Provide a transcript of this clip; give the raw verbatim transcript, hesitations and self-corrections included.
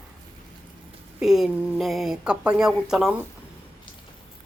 പിന്നെ കപ്പങ്ങ കുത്തണം.